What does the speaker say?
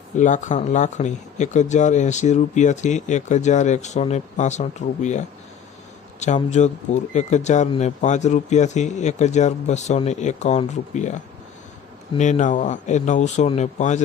લાખણી 1080 રૂપિયાથી 1165 રૂપિયા. જામજોધપુર 1005 રૂપિયાથી 1251 રૂપિયા. નેનાવા એ 905.